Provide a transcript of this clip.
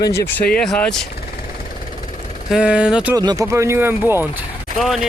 Będzie przejechać. No trudno, popełniłem błąd. To nie